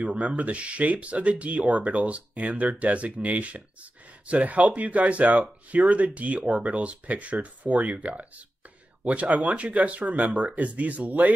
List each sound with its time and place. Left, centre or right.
0.0 s speech: right